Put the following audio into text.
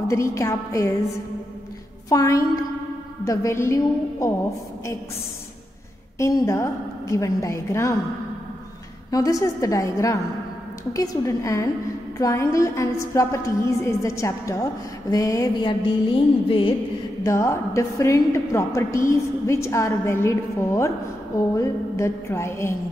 The recap is, find the value of x in the given diagram. Now this is the diagram. Okay student, and triangle and its properties is the chapter where we are dealing with the different properties which are valid for all the triangles.